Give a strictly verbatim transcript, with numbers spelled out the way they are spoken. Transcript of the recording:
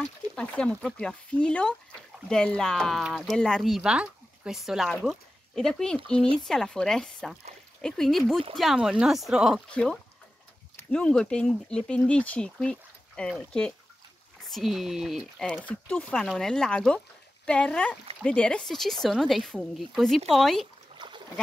Passiamo proprio a filo della, della riva di questo lago e da qui inizia la foresta e quindi buttiamo il nostro occhio lungo le pendici qui eh, che si, eh, si tuffano nel lago per vedere se ci sono dei funghi, così poi